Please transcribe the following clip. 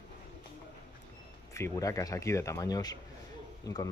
Figuracas aquí de tamaños.